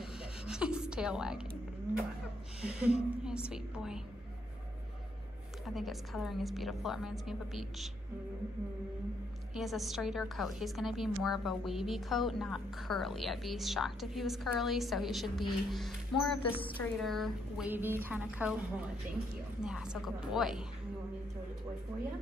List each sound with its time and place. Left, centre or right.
0.0 s a sound: centre
2.6 s a woman's voice: centre
5.8 s a woman's voice: centre
9.6 s a woman's voice: centre
16.4 s a woman's voice: centre
16.7 s a woman's voice: centre